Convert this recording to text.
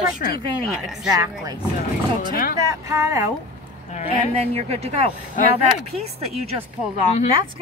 Like deveining it, exactly. So take that part out, and then you're good to go. Now that piece that you just pulled off, that's